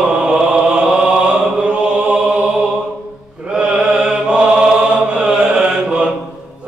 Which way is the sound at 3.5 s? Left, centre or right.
Centre.